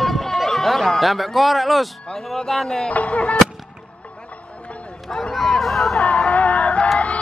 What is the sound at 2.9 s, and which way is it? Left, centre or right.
Speech, left.